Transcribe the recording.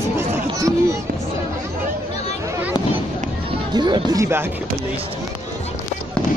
Give her a piggyback at least.